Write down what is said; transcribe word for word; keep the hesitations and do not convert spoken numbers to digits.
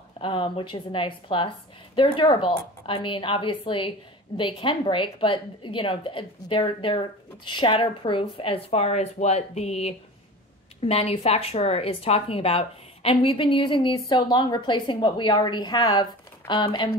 um, which is a nice plus. They're durable. I mean, obviously they can break, but you know, they're, they're shatterproof as far as what the manufacturer is talking about. And we've been using these so long, replacing what we already have. Um, and